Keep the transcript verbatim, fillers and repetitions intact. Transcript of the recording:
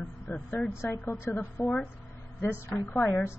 The third cycle to the fourth, this requires